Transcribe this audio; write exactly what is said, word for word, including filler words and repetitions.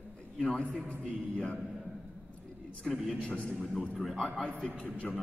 You know, I think the um, it's going to be interesting with North Korea. I, I think Kim Jong.